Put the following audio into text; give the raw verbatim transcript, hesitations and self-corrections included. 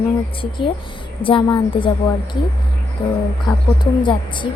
হচ্ছে গিয়ে জামা আনতে যাব আর কি। তো প্রথম যাচ্ছি।